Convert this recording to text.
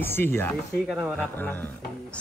Risih ya? Risih karena ora pernah.